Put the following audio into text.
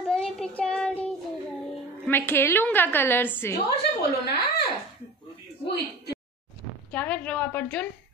मैं खेलूंगा कलर से। जोर से बोलो ना। वो क्या कर रहे हो आप अर्जुन?